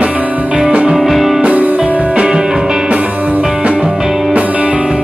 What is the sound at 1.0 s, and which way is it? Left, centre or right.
Music, centre.